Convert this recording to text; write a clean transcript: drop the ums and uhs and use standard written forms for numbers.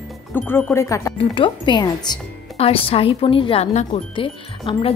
টুকরো করে কাটা দুটো পেঁয়াজ। আর শাহি পনির রান্না করতে আমরা